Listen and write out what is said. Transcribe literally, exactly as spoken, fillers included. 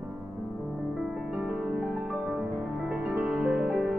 (no speech)